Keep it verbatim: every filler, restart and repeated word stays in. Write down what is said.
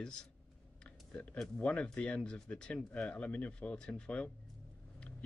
Is that at one of the ends of the tin, uh, aluminium foil, tin foil,